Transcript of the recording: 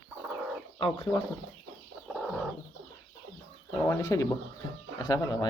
Okri wato. Lawan siya di ba? Asa ka naman.